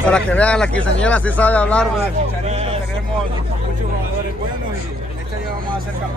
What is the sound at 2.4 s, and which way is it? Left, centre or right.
Vehicle, centre.